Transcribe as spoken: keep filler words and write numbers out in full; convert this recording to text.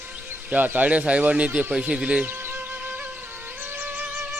त्या तायडे साहेबांनी ते पैसे दिले.